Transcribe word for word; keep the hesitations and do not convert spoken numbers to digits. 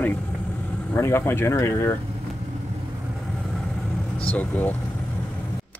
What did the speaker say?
Running off my generator here. So cool.